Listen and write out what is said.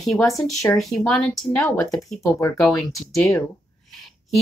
He wasn't sure he wanted to know what the people were going to do. He